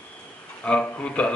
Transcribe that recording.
Aku tak.